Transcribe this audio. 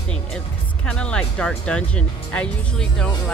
It's kind of like Dark Dungeon. I usually don't